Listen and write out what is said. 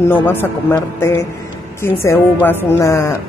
No vas a comerte 15 uvas, una